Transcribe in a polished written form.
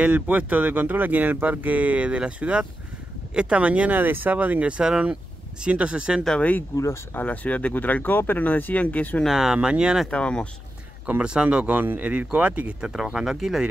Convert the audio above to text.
El puesto de control aquí en el parque de la ciudad. Esta mañana de sábado ingresaron 160 vehículos a la ciudad de Cutral Có, pero nos decían que es una mañana, estábamos conversando con Edith Coati, que está trabajando aquí, la